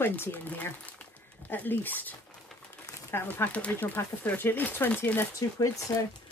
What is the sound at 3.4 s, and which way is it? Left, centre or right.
Speech, left.